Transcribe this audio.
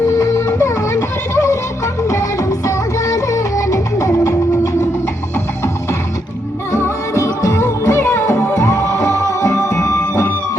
நான் ஒரு நூறு கொண்டாலும் சாகாத ஆனந்தமோ. நானே தூங்கடா.